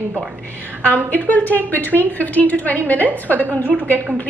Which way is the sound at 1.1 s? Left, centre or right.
Left.